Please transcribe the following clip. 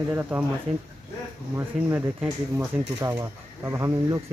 दे रहा तो हम मशीन में देखें कि मशीन टूटा हुआ। तब हम इन लोग से।